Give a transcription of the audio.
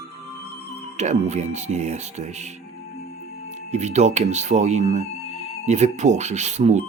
Czemu więc nie jesteś i widokiem swoim nie wypłoszysz smutku?